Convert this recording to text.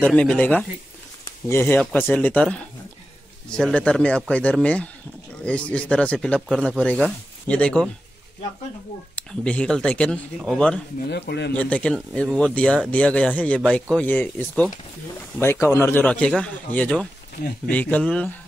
इधर में मिलेगा। ये है आपका sale letter. Sale letter में आपका इधर में इस तरह से फिलअप करना पड़ेगा। ये देखो, vehicle taken over, ये टेकन वो दिया गया है ये बाइक को, ये इसको बाइक का ओनर जो रखेगा, ये जो व्हीकल।